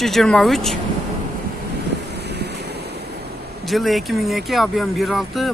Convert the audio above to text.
23, жылы 2002, объем 1.6.